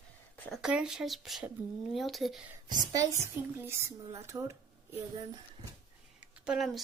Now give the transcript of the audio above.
Przekręcać przedmioty w Space Fingley Simulator 1. Odpalamy.